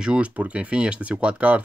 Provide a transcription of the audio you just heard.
Injusto, porque enfim, esta saiu 4 cartas.